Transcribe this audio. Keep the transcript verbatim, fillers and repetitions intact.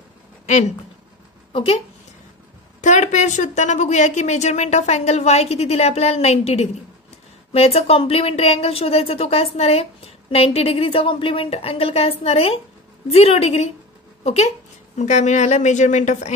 N. Okay, third pair शोधताना बघूया की measurement of angle Y किती दिलाय आपल्याला? Ninety degree. मग याचा कॉम्प्लिमेंटरी अँगल शोधायचा, तो काय असणार आहे? नाईन्टी डिग्रीचा कॉम्प्लिमेंट अँगल काय असणार आहे? Zero degree. Okay, मग काय मिळालं? Measurement of.